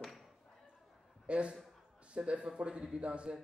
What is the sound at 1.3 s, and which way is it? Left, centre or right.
Speech, right.